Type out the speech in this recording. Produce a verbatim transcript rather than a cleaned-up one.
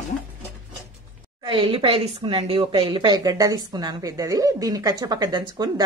ఒక ఎల్లిపాయ తీసుకున్నాండి, ఒక ఎల్లిపాయ గడ్డ తీసుకున్నాను పెద్దది. దీన్ని కచ్చపక్క దంచుకొని.